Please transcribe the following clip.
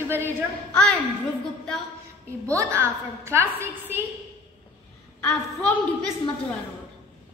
Bareja. I am Dhruv Gupta. We both are from class 6C. I am from DPS Mathura Road.